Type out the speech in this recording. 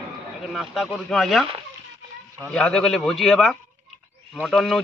ଆଜ୍ଞା, ନାସ୍ତା କରୁଛୁଁ ଆଜ୍ଞା। ଇହାଦେ ଗଲେ ଭୋଜି ହେବା, ମଟନ୍।